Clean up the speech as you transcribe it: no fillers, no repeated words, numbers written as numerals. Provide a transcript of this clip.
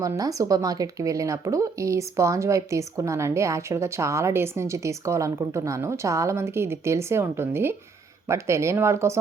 మొన్న సూపర్ మార్కెట్కి వెళ్ళినప్పుడు ఈ స్పాంజ్ వైప్ తీసుకున్నానండి. యాక్చువల్గా చాలా డేస్ నుంచి తీసుకోవాలనుకుంటున్నాను. చాలామందికి ఇది తెలిసే ఉంటుంది, బట్ తెలియని వాళ్ళ కోసం.